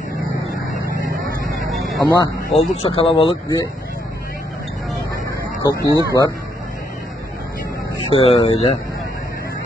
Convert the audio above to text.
Ama oldukça kalabalık bir topluluk var. Şöyle.